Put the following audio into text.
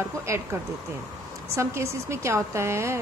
को ऐड कर देते हैं। सम केसेस में क्या होता है,